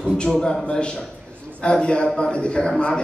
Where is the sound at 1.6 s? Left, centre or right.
Centre.